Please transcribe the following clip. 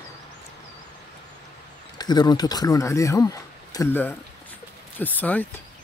تقدرون تدخلون عليهم في ال site.